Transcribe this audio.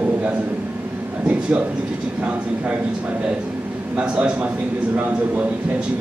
Orgasm. I picked you up from the kitchen counter and carried you to my bed, massaged my fingers around your body, clenching.